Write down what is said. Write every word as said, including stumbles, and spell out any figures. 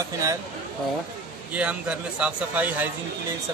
Phenyl, हाँ। ये हम घर में साफ सफाई हाइजीन के लिए।